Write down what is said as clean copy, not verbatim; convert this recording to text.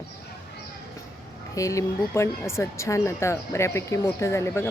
हे लिंबू पण असं छान आता बऱ्यापैकी मोठं झाले बघा.